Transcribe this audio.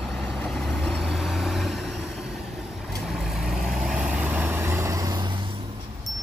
(no speech)